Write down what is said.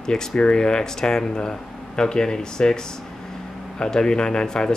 The Xperia X10, the Nokia N86, W995.